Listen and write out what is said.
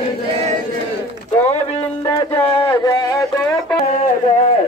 Govind Jai Jai Gopal.